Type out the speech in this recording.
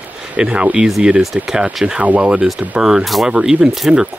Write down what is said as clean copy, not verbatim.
in how easy it is to catch and how well it is to burn. However, even tinder